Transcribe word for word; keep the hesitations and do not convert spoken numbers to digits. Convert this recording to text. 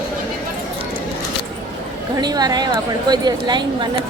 ઘણી વાર આવ્યા પણ કોઈ દિવસ લાઈનમાં નથી.